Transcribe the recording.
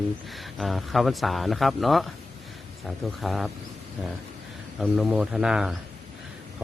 เข้าพรรษานะครับเนาะ สาธุครับ อนุโมทนา